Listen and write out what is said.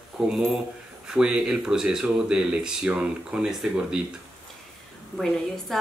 ¿Cómo fue el proceso de elección con este gordito? Bueno, yo estaba